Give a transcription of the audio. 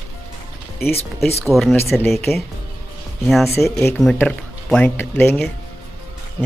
इस कॉर्नर से लेके यहाँ से 1 मीटर पॉइंट लेंगे।